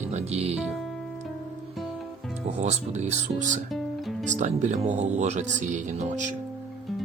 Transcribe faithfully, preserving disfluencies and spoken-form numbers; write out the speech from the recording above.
І надією. Господи Ісусе, стань біля мого ложа цієї ночі.